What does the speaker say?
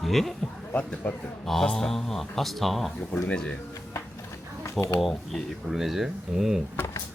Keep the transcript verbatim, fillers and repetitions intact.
예? Pâtes, pâtes. 파스타. 아, 파스타. 이거 볼로네즈. 버거. 이게, 이 볼로네즈. 오.